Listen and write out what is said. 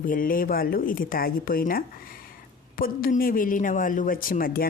వెళ్ళే వాళ్ళు ఇది తాగిపోయినా, పొద్దున్నే వెళ్ళిన వాళ్ళు వచ్చి మధ్యాహ్నం.